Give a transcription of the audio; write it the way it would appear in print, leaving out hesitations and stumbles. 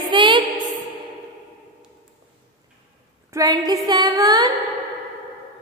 6, 27.